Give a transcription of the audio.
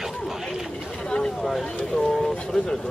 それぞれ。